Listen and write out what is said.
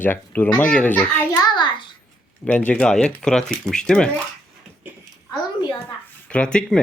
Duruma gelecek. Ayağı var. Bence gayet pratikmiş, değil mi? Alınmıyor da. Pratik mi?